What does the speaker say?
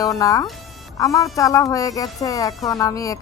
না। আমার চালা হয়ে গেছে, এখন আমি।